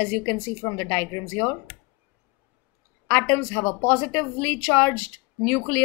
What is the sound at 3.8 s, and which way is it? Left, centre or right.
Speech, left.